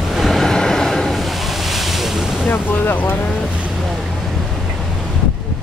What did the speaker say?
See how blue that water is?